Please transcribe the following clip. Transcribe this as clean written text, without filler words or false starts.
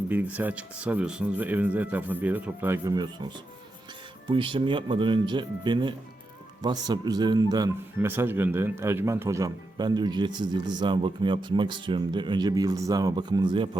Bilgisayar çıktısı alıyorsunuz ve evinizin etrafında bir yere toprağa gömüyorsunuz. Bu işlemi yapmadan önce beni WhatsApp üzerinden mesaj gönderin. Ercüment Hocam, ben de ücretsiz yıldızname bakımı yaptırmak istiyorum diye. Önce bir yıldızname bakımınızı yapalım.